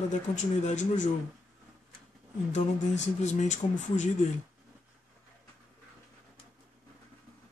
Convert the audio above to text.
Dar continuidade no jogo. Então não tem simplesmente como fugir dele.